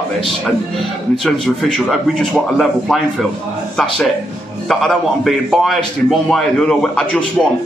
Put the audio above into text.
This, and in terms of officials, we just want a level playing field. That's it. I don't want them being biased in one way or the other. I just want